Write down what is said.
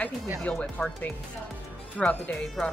I think we deal with hard things throughout the day, throughout